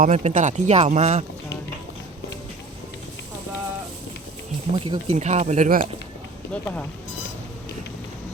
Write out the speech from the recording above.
มันเป็นตลาดที่ยาวมาก เมื่อกี้ก็กินข้าวไปแล้วด้วย เลิศปะคะ?